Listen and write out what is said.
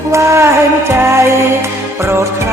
ว่าเห็นใจ โปรด